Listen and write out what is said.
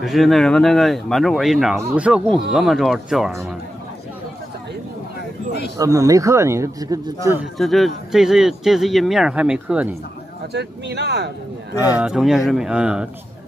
这是那什么那个满洲国印章，五色共和嘛，这玩意儿嘛。没刻呢，这是印面还没刻呢。啊，这蜜蜡呀，中间。啊，中间是蜜，嗯。